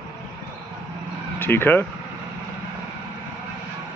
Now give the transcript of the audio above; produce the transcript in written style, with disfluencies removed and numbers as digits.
ठीक है।